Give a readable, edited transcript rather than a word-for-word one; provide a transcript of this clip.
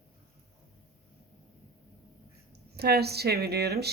Ters çeviriyorum.